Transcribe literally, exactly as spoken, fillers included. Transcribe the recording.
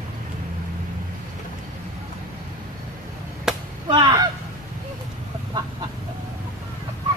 Wah.